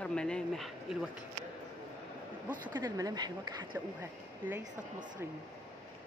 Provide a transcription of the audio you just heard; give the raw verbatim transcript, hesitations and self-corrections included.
ملامح الوجه. بصوا كده الملامح الوجه هتلاقوها ليست مصرية.